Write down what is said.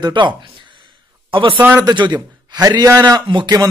കേട്ടോ. അവസാനത്തെ ചോദ്യം, ഹരിയാന മുഖ്യമന്ത്രി.